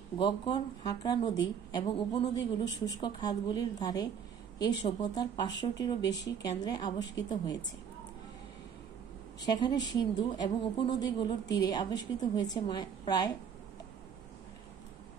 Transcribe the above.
ঘগ্গর হাকরা নদী এবং উপনদীগুলোর শুষ্ক খাতগুলির ধারে এই সভ্যতার 500টিরও বেশি কেন্দ্রে আবিষ্কৃত হয়েছে। সেখানে সিন্ধু এবং উপনদীগুলোর তীরে আবিষ্কৃত হয়েছে প্রায়।